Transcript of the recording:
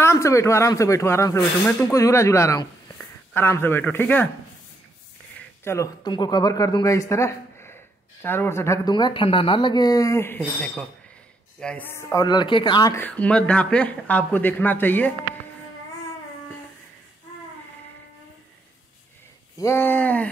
आराम से बैठो, आराम से बैठो, आराम से बैठो, मैं तुमको झूला झूला रहा हूँ, आराम से बैठो, ठीक है। चलो तुमको कवर कर दूंगा इस तरह, चारों ओर से ढक दूंगा, ठंडा ना लगे। देखो गाइस, और लड़के का आंख मत ढांपे, आपको देखना चाहिए। ये।